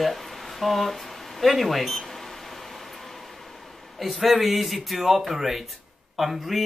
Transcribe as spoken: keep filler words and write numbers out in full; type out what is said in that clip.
Hot. Anyway, it's very easy to operate. I'm really